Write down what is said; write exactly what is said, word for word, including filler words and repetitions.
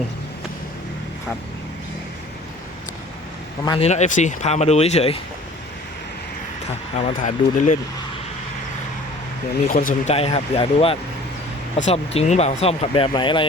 ครับ ประมาณนี้เนาะ FC พามาดูเฉยๆพามาถ่ายดูเล่นๆเดี๋ยวมีคนสนใจครับ อยากดูว่า เขาซ่อมจริงหรือเปล่าซ่อมแบบไหนอะไร